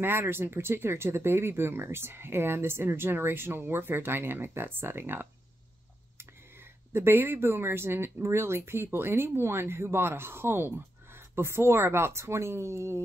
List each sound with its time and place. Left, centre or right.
0.0 s speech: right
6.9 s speech: right